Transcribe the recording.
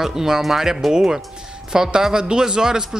Uma área boa. Faltava 2 horas pro